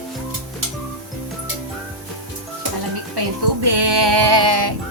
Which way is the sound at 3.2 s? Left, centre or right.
Right.